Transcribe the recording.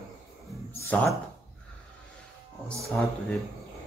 7 और 7 बजे।